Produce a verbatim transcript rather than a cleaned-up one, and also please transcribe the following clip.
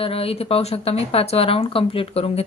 तर इथे पाहू शकता, मी पाचवा राऊंड कंप्लीट करून घेतला.